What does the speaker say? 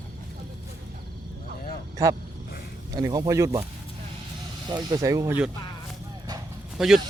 ครับ อันนี้ของพ่อยุทธบ่ เราไปใส่พ่อยุทธ พ่อยุทธ